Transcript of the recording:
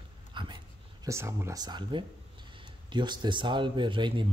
Amén. Rezamos la salve. Dios te salve, Reina.